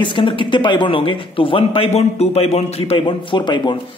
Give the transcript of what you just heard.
इसके अंदर कितने पाई बॉन्ड होंगे, तो 1 pi bond, 2 pi bond, 3 pi bond, 4 pi bond.